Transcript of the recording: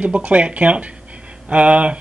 Reasonable clad count.